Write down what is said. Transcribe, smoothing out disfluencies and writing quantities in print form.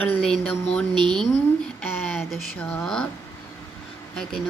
Early in the morning at the shop. I can.